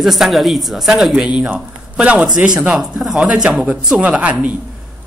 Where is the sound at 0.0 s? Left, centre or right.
Centre.